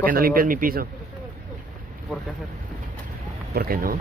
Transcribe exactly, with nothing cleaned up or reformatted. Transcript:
¿Por qué no limpias mi piso? ¿Por qué hacer? ¿Por qué no?